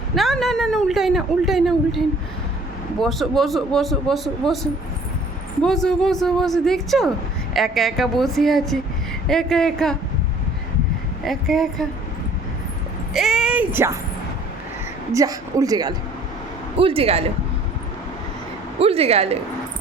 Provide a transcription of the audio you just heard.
না না না না, উল্টাই না, উল্টাই না, উল্টাই না। বসো বসো বসো বসো বসো বসো বসো বসো। দেখছো, একা একা বসে আছে, একা একা একা একা। এই যা যা, উল্টে গেল, উল্টে গেল, উল্টে গেল।